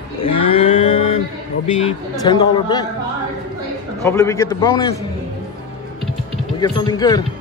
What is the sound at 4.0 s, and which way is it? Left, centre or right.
Speech, centre.